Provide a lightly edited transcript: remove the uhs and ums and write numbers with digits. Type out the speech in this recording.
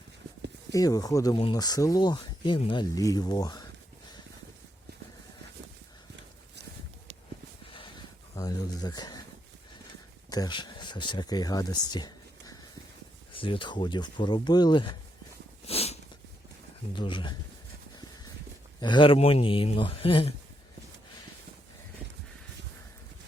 І виходимо на село і наліво. А люди так теж со всякої гадості з відходів поробили. Дуже гармонійно.